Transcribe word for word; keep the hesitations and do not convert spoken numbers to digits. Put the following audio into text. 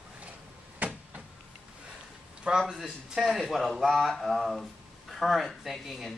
Proposition ten is what a lot of current thinking in